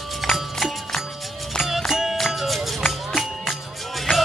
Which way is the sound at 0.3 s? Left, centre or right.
Centre.